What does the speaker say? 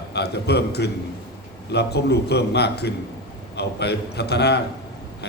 อาจจะเพิ่มขึ้น รับความรู้เพิ่มมากขึ้น เอาไปพัฒนาให้